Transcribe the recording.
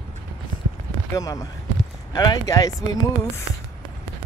Go, mama. All right, guys, we move.